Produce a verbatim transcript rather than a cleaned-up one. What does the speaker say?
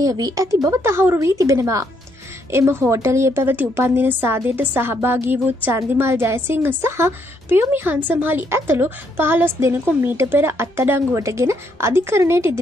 වී ඇති බව තහවුරු වී තිබෙනවා. එම හෝටලයේ පැවති උපන්දින සාදයට සහභාගී වූ චන්දිමල් ජයසිංහ සහ පියුමි හංසමාලි ඇතුළු පහළොස් දෙනෙකු මීට පෙර අත්අඩංගුවට ගෙන අධිකරණයට.